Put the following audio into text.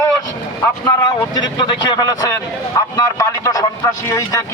আপনারা অতিরিক্ত দেখিয়ে ফেলেছেন। আপনার পালিত সন্ত্রাসী এই যে।